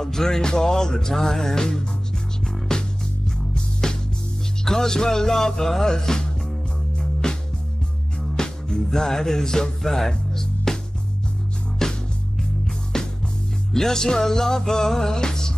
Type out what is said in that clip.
Drink all the time. 'Cause we're lovers, and that is a fact. Yes, we're lovers.